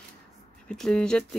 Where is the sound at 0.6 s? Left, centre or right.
Centre.